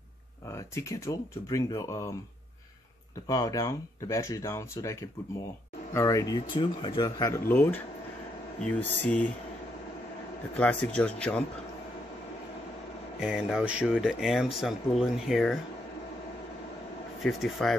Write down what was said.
Teakettle to bring the power down, the battery down, so that I can put more. All right, YouTube, I just had it load. You see the classic just jump, and I'll show you the amps I'm pulling here. 55